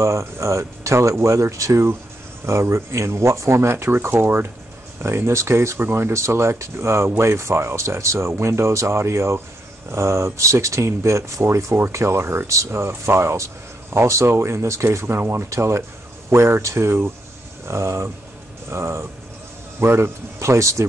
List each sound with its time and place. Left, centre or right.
0.0 s speech: right